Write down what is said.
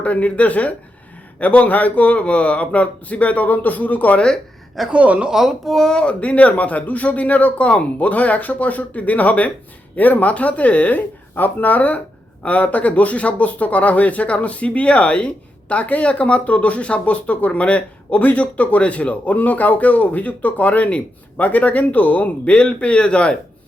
নির্দেশে এবং হাইকোর্ট আপনার সিবিআই তদন্ত শুরু করে। এখন অল্প দিনের মাথায়, 200 দিনেরও কম, বোধহয় 165 দিন হবে, এর মাথাতে আপনার তাকে দোষী সাব্যস্ত করা হয়েছে। কারণ সিবিআই তাকেই একমাত্র দোষী সাব্যস্ত করে, মানে অভিযুক্ত করেছিল, অন্য কাউকেও অভিযুক্ত করেনি। বাকিটা কিন্তু বেল পেয়ে যায়।